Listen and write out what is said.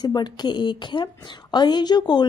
से बढ़ के एक है। और ये जो गोल्डन।